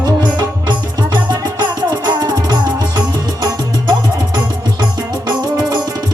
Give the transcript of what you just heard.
আজ আমার প্রাণনাথ আসিতে পারে। তোমরা কুঞ্জ সাজাও গো।